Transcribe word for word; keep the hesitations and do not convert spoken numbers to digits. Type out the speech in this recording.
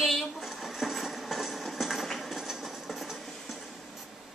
Game.